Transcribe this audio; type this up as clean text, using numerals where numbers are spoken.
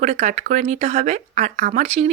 করে কাট করে নিতে হবে। আর আমার চিংড়ি